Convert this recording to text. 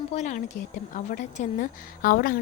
പോലാണ് കയറ്റം. അവിടെ ചെന്ന് അവിടാണ്.